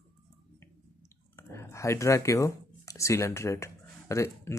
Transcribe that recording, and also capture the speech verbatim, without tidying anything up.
Hydra के हो? सिलेन्टरेट। र।